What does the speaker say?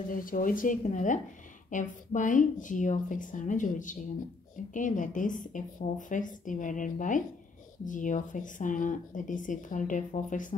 ചോദിച്ചേക്കുന്നത് f by g of x ആണ് ചോദിച്ചേക്കുന്നത്. Okay, that is f of x divided by g of x ആണ്. That is equal to f of x.